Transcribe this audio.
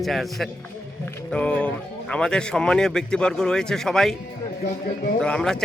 আচ্ছা, তো আমাদের সম্মানীয় ব্যক্তিবর্গ রয়েছে সবাই। তো আমরা।